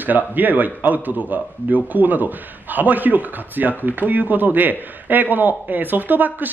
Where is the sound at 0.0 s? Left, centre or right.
Right.